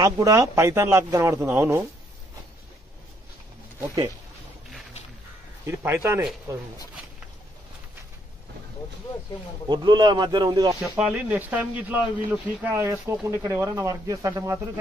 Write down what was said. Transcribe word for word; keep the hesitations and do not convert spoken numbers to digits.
నాకు కూడా పైథాన్ లాగా కనబడుతుంది. అవును, ఓకే, ఇది పైథానే. ఒడ్లుల మధ్యన ఉంది కాబట్టి చెప్పాలి. నెక్స్ట్ టైం ఇట్లా వీళ్ళు టీకా వేసుకోకుండా ఇక్కడ ఎవరైనా వర్క్ చేస్తుంటే మాత్రం.